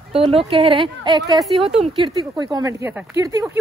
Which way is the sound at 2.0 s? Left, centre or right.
Centre.